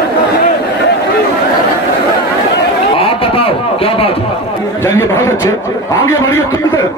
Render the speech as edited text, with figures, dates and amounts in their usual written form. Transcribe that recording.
आप बताओ क्या बात है? चलिए बहुत अच्छे, आगे बढ़िए।